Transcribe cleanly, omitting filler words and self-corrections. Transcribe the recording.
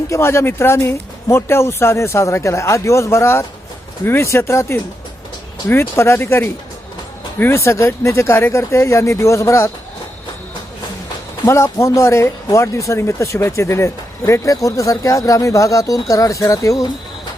की माझ्या मित्रांनी मोठ्या उत्साहाने साजरा केला. आज दिवसभरात विविध क्षेत्रातील विविध पदाधिकारी, विविध संघटनेचे कार्यकर्ते यांनी दिवसभरात मला फोनद्वारे वाढदिवसानिमित्त शुभेच्छा दिले. रेठरे खुर्दसारख्या ग्रामीण भागातून कराड शहरात येऊन.